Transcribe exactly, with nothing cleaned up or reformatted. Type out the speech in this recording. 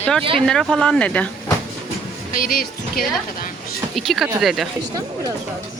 dört bin lira falan dedi. Hayır hayır, Türkiye'de ne kadarmış? İki katı dedi.